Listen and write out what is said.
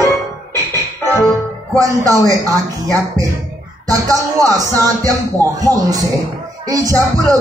关岛的阿奇仔伯，逐工我3点半放学，伊车不落。